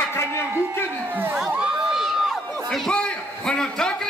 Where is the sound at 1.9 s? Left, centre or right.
Centre.